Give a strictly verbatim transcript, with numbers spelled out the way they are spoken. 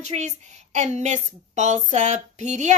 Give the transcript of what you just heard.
Trees and Miss Balsapedia.